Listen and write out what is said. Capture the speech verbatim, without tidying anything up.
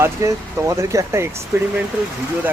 আজকে তোমাদেরকে একটা এক্সপেরিমেন্টাল ভিডিও।